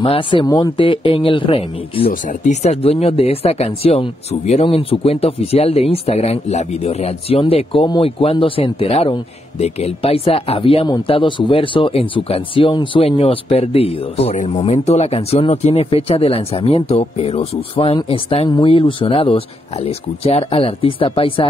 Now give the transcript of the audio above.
Mase Monte en el remix. Los artistas dueños de esta canción subieron en su cuenta oficial de Instagram la videoreacción de cómo y cuándo se enteraron de que el paisa había montado su verso en su canción Sueños Perdidos. Por el momento la canción no tiene fecha de lanzamiento, pero sus fans están muy ilusionados al escuchar al artista paisa.